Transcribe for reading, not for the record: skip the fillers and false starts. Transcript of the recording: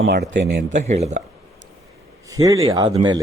ಮಾಡ್ತೇನೆ ಅಂತ ಹೇಳ್ದ. ಹೇಳಿ ಆದಮೇಲೆ.